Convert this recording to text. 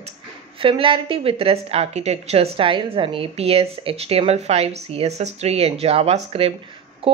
Familiarity with REST architecture styles and APS, HTML5, CSS3 and JavaScript.